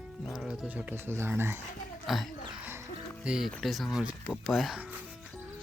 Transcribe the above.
नारळाचं छोटंसं झाड आहे. ते इकडे समोर पप्पाया.